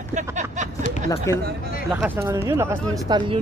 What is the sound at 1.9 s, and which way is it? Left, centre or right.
Speech, centre.